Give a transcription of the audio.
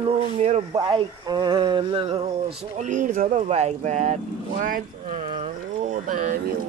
मेरो bike solid छ त बाइक त। ओ दामी।